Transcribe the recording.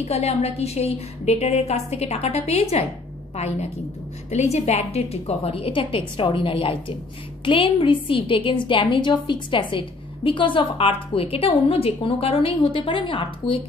কালে আমরা কি সেই ডেটারের কাছ থেকে টাকাটা পেয়ে যাই? পাই না কিন্তু। তাহলে এই যে bad date recovery, এটা একটা extraordinary item. Claim received against damage of fixed asset because of earthquake, এটা অন্য যে কোনো কারণেই হতে পারে, আমি আর্থকোয়েক।